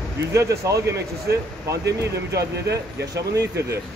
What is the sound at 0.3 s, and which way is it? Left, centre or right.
Speech, right.